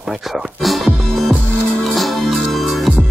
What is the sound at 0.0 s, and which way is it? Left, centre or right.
Music, centre.